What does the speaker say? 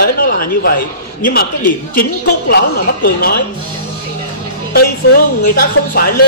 Nó là như vậy. Nhưng mà cái điểm chính cốt lõi mà Bác Cường nói, Tây phương người ta không phải lên.